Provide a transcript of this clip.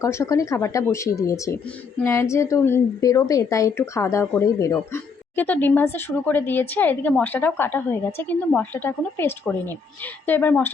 সকাল সকালই খাবারটা বসিয়ে দিয়েছি, যেহেতু বেরোবে তাই একটু খাওয়া দাওয়া করেই বেরোক। তো ডিম ভাজতে শুরু করে দিয়েছি, আর এদিকে মশলাটাও কাটা হয়ে গেছে, কিন্তু মশলাটা এখনও পেস্ট করিনি। তো এবার মশলা।